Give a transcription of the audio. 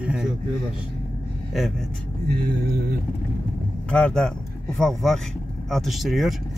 Evet. Kar da ufak ufak atıştırıyor.